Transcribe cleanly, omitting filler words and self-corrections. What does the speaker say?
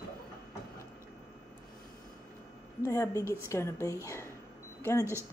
Wonder how big it's going to be. I'm going to just